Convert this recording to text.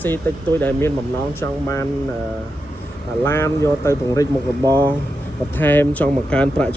ស៊ីតិចតួចដែលមានបំណងចង់បានឡានយកទៅពង្រីកមុខរបរបន្ថែមចង់បង្កើនប្រាក់។